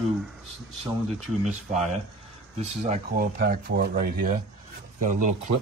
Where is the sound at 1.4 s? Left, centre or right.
Centre.